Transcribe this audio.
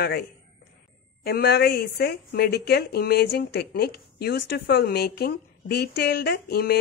MRI is a medical imaging technique used for making detailed image.